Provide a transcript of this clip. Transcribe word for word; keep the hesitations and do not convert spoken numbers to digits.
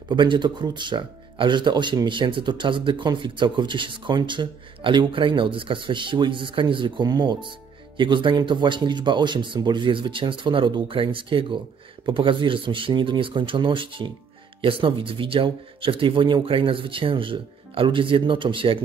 Bo będzie to krótsze, ale że te osiem miesięcy to czas, gdy konflikt całkowicie się skończy, ale i Ukraina odzyska swe siły i zyska niezwykłą moc. Jego zdaniem to właśnie liczba osiem symbolizuje zwycięstwo narodu ukraińskiego, bo pokazuje, że są silni do nieskończoności. Jasnowidz widział, że w tej wojnie Ukraina zwycięży, a ludzie zjednoczą się jak